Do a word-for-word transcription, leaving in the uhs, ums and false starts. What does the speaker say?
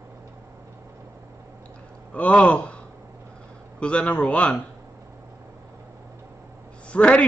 Oh, who's that number one? Freddie.